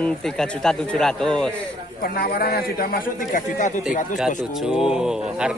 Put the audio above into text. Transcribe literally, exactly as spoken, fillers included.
Tiga juta tujuh ratus. Penawaran yang sudah masuk tiga juta tujuh ratus. Tiga tujuh.